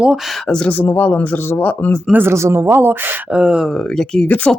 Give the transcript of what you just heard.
Зрезонувало, не зрезонувало, який відсоток.